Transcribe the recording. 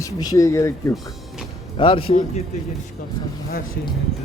Hiçbir şeye gerek yok. Her şey Market de geniş kapsamlı, her şey mevcut.